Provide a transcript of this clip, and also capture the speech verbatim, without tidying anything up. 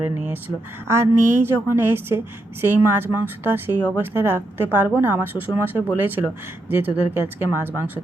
নিয়ে এসেছিলো। আর নিয়েই যখন এসছে, সেই মাছ মাংস তো আর সেই অবস্থায় রাখতে পারবো না। আমার শ্বশুরমশাই বলেছিল যে তোদেরকে আজকে মাছ মাংস।